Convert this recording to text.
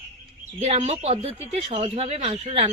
গ্রাম্য পদ্ধতিতে সহজভাবে মাংস রান্না।